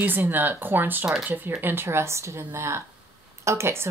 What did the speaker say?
Using the cornstarch if you're interested in that. Okay, so